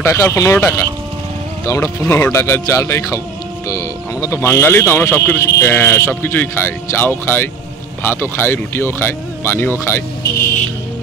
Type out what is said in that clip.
টাকা আর 15 টাকা, তো আমরা 15 টাকার চাটাই খাবো। তো আমরা তো বাঙালি, তো আমরা সব কিছুই খাই, চাও খাই, ভাতও খাই, রুটিও খাই, পানিও খাই।